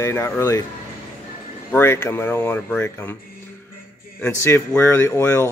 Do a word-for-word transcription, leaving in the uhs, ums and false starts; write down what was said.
Not really break them. I don't want to break them. And see if where the oil.